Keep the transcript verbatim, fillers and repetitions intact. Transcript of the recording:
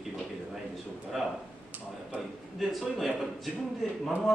きるわけじゃないでしょうから、あやっぱりでそういうのはやっぱり自分で目の